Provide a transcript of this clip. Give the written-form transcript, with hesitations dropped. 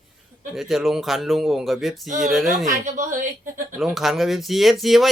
เดี๋ยวจะลงขันลงโอ่งกับ FC เลยนะนี่ ลงขันกันบ่เฮ้ย ลงขันกับ FC FC ว่า